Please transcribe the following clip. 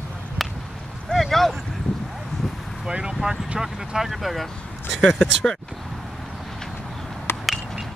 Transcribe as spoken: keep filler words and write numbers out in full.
There you go. That's why you don't park your truck in the Tiger Dugout. That's right.